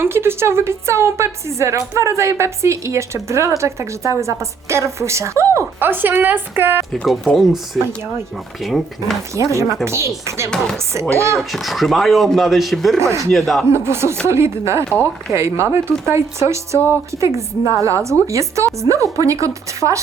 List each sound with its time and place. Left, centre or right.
0.0 s a woman's voice: right
5.8 s a woman's voice: right
6.9 s speech: centre
9.3 s a woman's voice: right
11.3 s speech: centre
13.0 s a woman's voice: right
13.3 s speech: centre
13.7 s a woman's voice: right